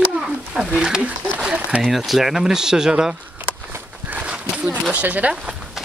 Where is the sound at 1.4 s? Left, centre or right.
Centre.